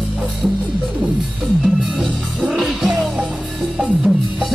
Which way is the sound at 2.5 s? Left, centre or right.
Centre.